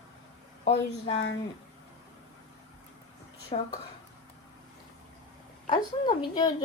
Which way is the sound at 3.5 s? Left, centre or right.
Centre.